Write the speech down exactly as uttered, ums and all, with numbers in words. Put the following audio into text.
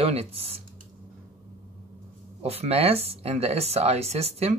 Units of mass in the S I system.